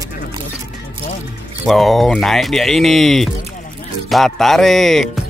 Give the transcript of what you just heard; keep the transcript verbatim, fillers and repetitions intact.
Wow, naik dia ini. Batarik.